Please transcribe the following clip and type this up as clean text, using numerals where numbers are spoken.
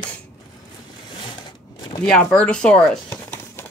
The Albertosaurus.